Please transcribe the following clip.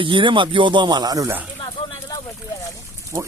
ရေထဲမှာပျော်သွားမှာလားအဲ့လိုလား။ ဒီမှာကုန်နိုင်တဲ့လောက်ပဲပြေးရတာလေ။ ဟို။